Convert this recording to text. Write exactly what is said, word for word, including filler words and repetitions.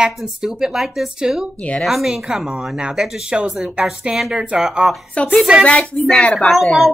Acting stupid like this too? Yeah, that's I mean, come on now. That just shows that our standards are all. So people is actually mad about that.